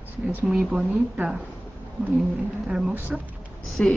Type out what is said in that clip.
Es muy bonita, muy hermosa. Sí.